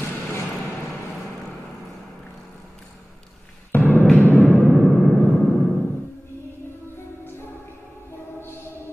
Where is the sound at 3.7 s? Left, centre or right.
Left.